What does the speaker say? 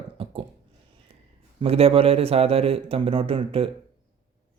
നിൽക്കും. നമുക്കിതേപോലെ ഒരു സാധാ ഒരു തമ്പിനോട്ട് ഇട്ട്.